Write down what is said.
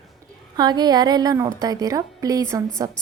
ಹಾಗೆ ಯಾರೆಲ್ಲ ನೋಡ್ತಾ ಇದ್ದೀರಾ, ಪ್ಲೀಸ್ ಒಂದು.